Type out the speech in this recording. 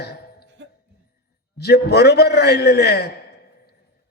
जे बरोबर राहिलेले आहेत.